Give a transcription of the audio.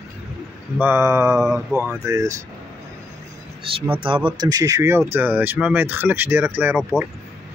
Bon، هذا اسمها تهبط تمشي شوية اسمها ما يدخلكش direct l'aéroport.